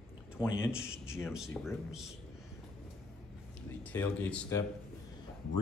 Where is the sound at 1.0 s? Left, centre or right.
Centre.